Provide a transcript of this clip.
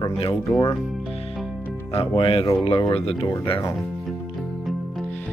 From the old door. That way it'll lower the door down.